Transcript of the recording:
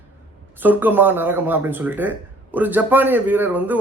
சொர்க்கமா நரகமா அப்படின்னு சொல்லிட்டு ஒரு ஜப்பானிய வீரர் வந்து.